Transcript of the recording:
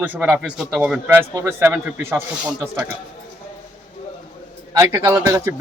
সময় rough use করতে পারবেন। প্রাইস পড়বে 750, 750 টাকা। আরেকটা কালার দেখাচ্ছি।